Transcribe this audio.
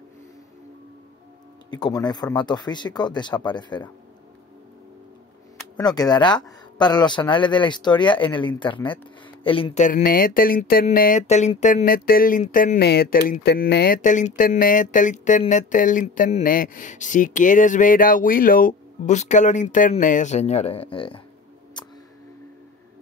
Y como no hay formato físico, desaparecerá. Bueno, quedará para los anales de la historia en el internet. El internet, el internet, el internet, el internet, el internet, el internet, el internet, el internet. Si quieres ver a Willow, búscalo en internet, señores.